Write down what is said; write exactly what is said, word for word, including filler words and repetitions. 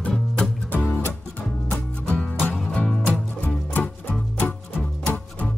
(no speech)